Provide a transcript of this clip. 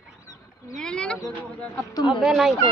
अब तुम अबे नहीं।